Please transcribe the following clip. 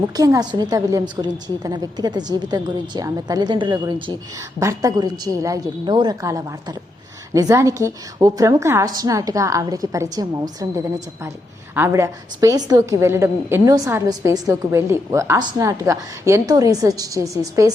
ముఖ్యంగా సునీత విలియమ్స్ గురించి, తన వ్యక్తిగత జీవితం గురించి, ఆమె తల్లిదండ్రుల గురించి, భర్త గురించి ఇలా ఎన్నో రకాల వార్తలు. నిజానికి ఓ ప్రముఖ ఆస్ట్రోనాట్గా ఆవిడకి పరిచయం అవసరం లేదనే చెప్పాలి. ఆవిడ స్పేస్లోకి వెళ్ళడం, ఎన్నోసార్లు స్పేస్లోకి వెళ్ళి ఆస్ట్రోనాట్గా ఎంతో రీసెర్చ్ చేసి స్పేస్